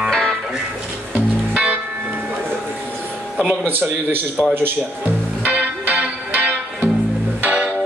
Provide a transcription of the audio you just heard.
I'm not going to tell you this is by just yet.